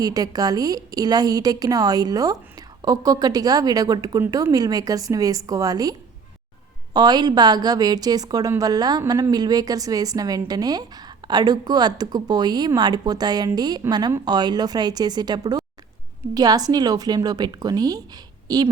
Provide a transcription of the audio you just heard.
Heat ఎక్కాలి. ఇలా heat ఎక్కిన ఆయిల్లో ఒక్కొక్కటిగా విడగొట్టుకుంటూ మిల్ మేకర్స్ని వేసుకోవాలి. ఆయిల్ బాగా వేడి చేసుకోవడం వల్ల మనం మిల్ మేకర్స్ వేసిన వెంటనే అడుక్కు అతుక్కుపోయి మాడిపోతాయండి. మనం ఆయిల్లో ఫ్రై చేసేటప్పుడు గ్యాస్ని లో ఫ్లేమ్లో పెట్టుకొని ఈ